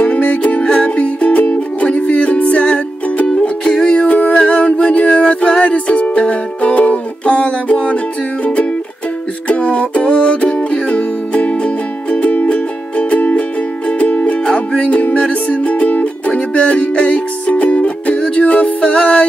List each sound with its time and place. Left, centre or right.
0.0 s music: left
3.3 s music: left
9.5 s music: left
14.9 s music: left